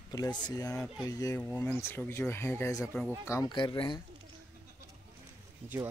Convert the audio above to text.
Plus यहाँ पे ये वुमेन्स लोग जो है गाइस अपना वो काम कर रहे हैं जो।